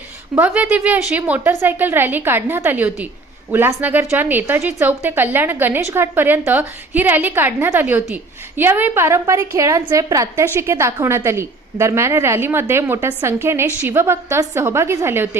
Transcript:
भव्य दिव्य अशी motorcycle rally काढण्यात आली होती. उल्हासनगरच्या नेताजी चौक ते कल्याण गणेश घाटपर्यंत ही रॅली काढण्यात आली होती. यावेळी पारंपरिक खेळांचे प्रात्यक्षिके दाखवण्यात आली. दरम्यान रॅलीमध्ये मोठ्या संख्येने शिवभक्त सहभागी झाले होते.